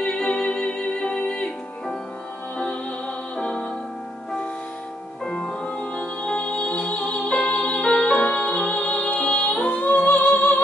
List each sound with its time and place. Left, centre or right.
0.0 s music: left
5.2 s music: centre